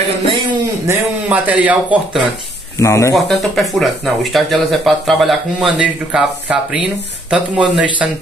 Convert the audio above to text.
Nenhum material cortante. Não, né? Cortante ou perfurante. Não, o estágio delas é para trabalhar com o manejo do caprino, tanto o manejo